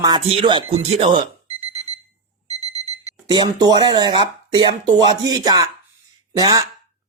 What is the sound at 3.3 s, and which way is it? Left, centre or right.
Speech, centre.